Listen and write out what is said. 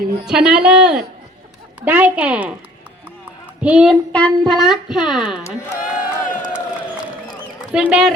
ชนะเลิศ ได้แก่ ทีมกันทะลักค่ะ ซึ่งได้